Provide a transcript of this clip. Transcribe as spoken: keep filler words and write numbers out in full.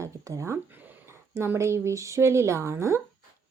തരാം. നമ്മുടെ ഈ വിഷ്വലിലാണ്.